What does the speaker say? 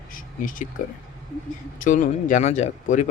নিশ্চিত করে। চলুন জানা যাক।